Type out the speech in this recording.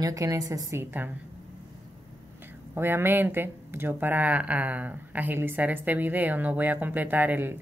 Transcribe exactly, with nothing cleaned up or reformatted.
Que necesitan. Obviamente, yo para a, agilizar este video no voy a completar el,